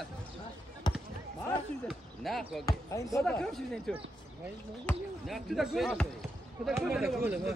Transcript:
نه، خب. دادا، کم شدین تو؟ نه، تو در گل. تو در گل.